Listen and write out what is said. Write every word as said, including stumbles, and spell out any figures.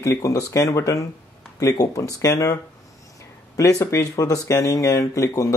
Click on the scan button, click open scanner, place a page for the scanning and click on the